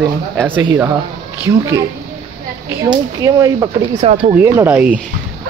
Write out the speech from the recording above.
दिन ऐसे ही रहा, क्योंकि हमारी बकरी के साथ हो गई है लड़ाई।